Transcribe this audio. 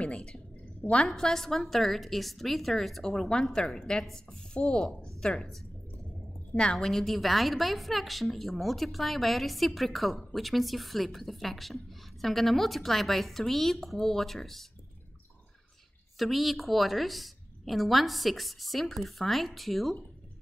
1 plus 1/3 is 3/3 over 1/3. That's 4/3. Now, when you divide by a fraction, you multiply by a reciprocal, which means you flip the fraction. So I'm going to multiply by 3/4. 3/4 and 1/6 simplify to